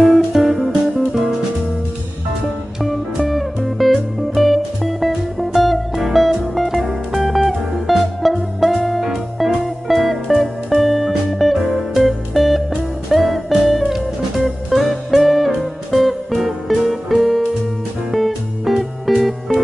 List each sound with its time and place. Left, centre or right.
0.0 s music: centre
2.8 s music: centre
11.6 s music: centre
12.0 s music: centre